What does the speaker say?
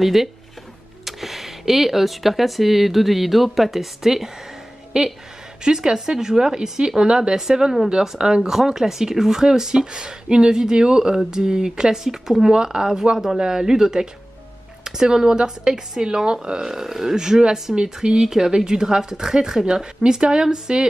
L'idée. Et Super 4 c'est Dodelido, pas testé. Et jusqu'à 7 joueurs, ici on a Seven Wonders, un grand classique. Je vous ferai aussi une vidéo des classiques pour moi à avoir dans la ludothèque. Seven Wonders, excellent, jeu asymétrique avec du draft très très bien. Mysterium, c'est